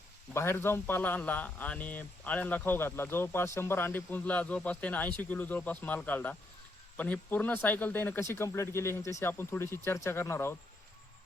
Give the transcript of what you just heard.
बाहेर जाऊन पाला आणला आणि आळ्यांना खाऊ घातला. जवळपास 100 अंडी पुंजला, जवळपास त्याने 80 किलो जवळपास माल काढला. पण ही पूर्ण सायकल त्याने कशी कंप्लीट केली ह्यांच्याशी आपण थोडीशी चर्चा करणार आहोत.